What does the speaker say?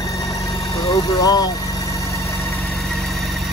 But overall,